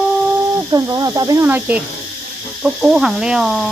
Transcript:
Cần có là tao bên nó chị có cú hẳn leo.